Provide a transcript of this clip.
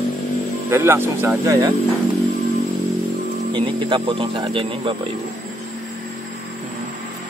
Jadi langsung saja ya. Ini kita potong saja ini Bapak Ibu.